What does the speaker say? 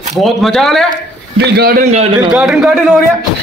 बहुत मजा आ रहा है, दिल गार्डन गार्डन दिल गार्डन गार्डन हो रहा है।